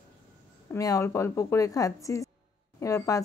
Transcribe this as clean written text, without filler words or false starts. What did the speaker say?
আমি অল্প অল্প করে খাচ্ছি। এবার 5